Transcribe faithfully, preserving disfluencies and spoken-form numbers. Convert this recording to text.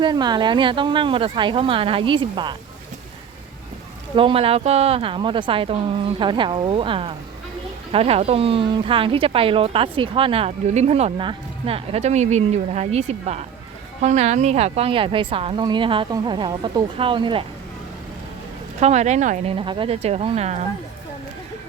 พื่อนมาแล้วเนี่ยต้องนั่งมอเตอร์ไซค์เข้ามานะคะ ยี่สิบ บาท ลงมาแล้วก็หามอเตอร์ไซค์ตรงแถวแถวๆอ่า แถวแถวๆตรงทางที่จะไปโลตัสซีคอนนะอยู่ริมถนนนะน่ะเขาจะมีวินอยู่นะคะ ยี่สิบ บาท ห้องน้ำนี่ค่ะ กว้างใหญ่ไพศาลตรงนี้นะคะ ตรงแถวแถวๆประตูเข้านี่แหละ เข้ามาได้หน่อยหนึ่งนะคะ ก็จะเจอห้องน้ำ